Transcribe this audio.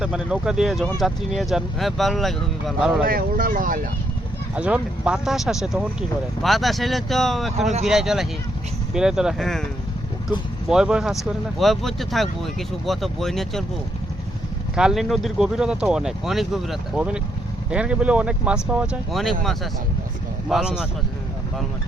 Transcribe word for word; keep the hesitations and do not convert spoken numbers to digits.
মানে নৌকা দিয়ে যখন যাত্রী নিয়ে যান? হ্যাঁ, ভালো লাগে, খুবই ভালো। ভালো লাগে। আর যখন বাতাস আসে তখন কি করেন? বাতাস এলে তো এখন বিরাই চলাহি। বেড়াইতে রাখেন? হ্যাঁ। খুব ভয় ভয় কাজ করে না? ভয় ভয় তো থাকবো, কিছু বত বই নিয়ে চলবো। কালনী নদীর গভীরতা তো অনেক। অনেক গভীরতা। গভীর- এখানে বলে অনেক মাছ পাওয়া যায়। অনেক মাছ আছে, ভালো মাছ আছে, হ্যাঁ, ভালো মাছ।